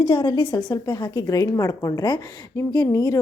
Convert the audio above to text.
ಜಾರಲ್ಲಿ ಸ್ವಲ್ಪ ಸ್ವಲ್ಪ ಹಾಕಿ ಗ್ರೈಂಡ್ ಮಾಡಿಕೊಂಡ್ರೆ ನಿಮಗೆ ನೀರು.